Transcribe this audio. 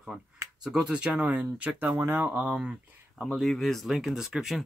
One. So go to his channel and check that one out. I'm gonna leave his link in description.